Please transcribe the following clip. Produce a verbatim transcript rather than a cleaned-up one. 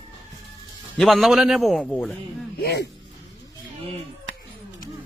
നീ വന്ന പോലെ തന്നെ പോ പോകൂലെ.